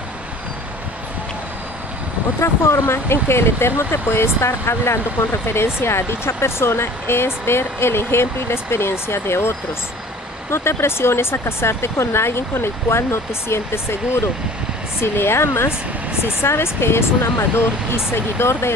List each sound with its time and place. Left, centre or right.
2.4 s speech: left